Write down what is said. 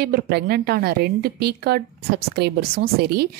ப்ரெக்னென்ட்டான 2 பீகார்ட் சப்ஸ்கிரைபர்ஸும் சரி.